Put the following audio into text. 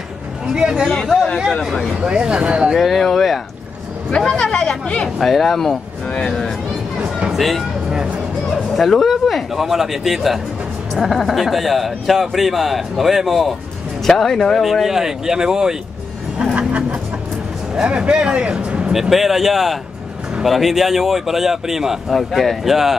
Un diente, los dos dientes. Aquí venimos, vea. Esa no es la de aquí. Ahí vamos. No es, no es. Sí. Saluda, pues. Nos vamos a la fiestita. ¿Quién está allá? Chao, prima. Nos vemos. Chao y nos vemos. Feliz viaje, que ya me voy. Ya me espera, dígale. Me espera ya. Para fin de año voy para allá, prima. Ok. Ya.